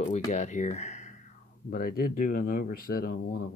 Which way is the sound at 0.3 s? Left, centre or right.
Left.